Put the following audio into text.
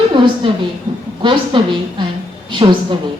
Knows the way, goes the way and shows the way.